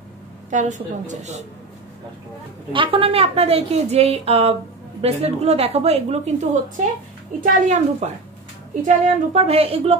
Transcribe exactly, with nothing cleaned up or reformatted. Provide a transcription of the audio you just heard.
তেরোশো পঞ্চাশ। এখন আমি আপনাদেরকে যেই ব্রেসলেটগুলো দেখাবো এগুলো কিন্তু হচ্ছে ইটালিয়ান রূপার, ইটালিয়ান রূপার। ভাই এগুলো।